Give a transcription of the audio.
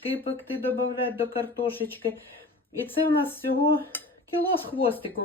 Пекти, додавати до картошечки. І це у нас всього кіло з хвостиком.